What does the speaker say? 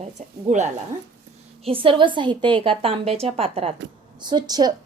गुळाला. हे सर्व साहित्य एका तांब्याच्या पात्रात स्वच्छ.